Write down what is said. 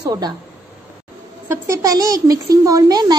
Soda. सबसे पहले एक मिक्सिंग बाउल में मैं